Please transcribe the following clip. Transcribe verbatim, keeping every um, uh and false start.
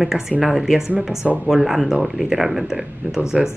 Casi nada, el día se me pasó volando, literalmente. Entonces.